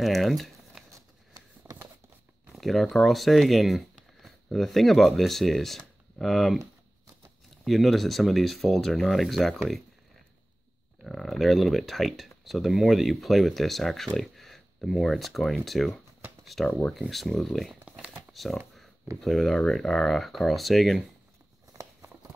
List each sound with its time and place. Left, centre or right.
0.0 s speech: centre
1.6 s a sound: right
2.5 s speech: centre
7.6 s speech: centre
11.1 s speech: centre
18.3 s a sound: centre
19.2 s speech: centre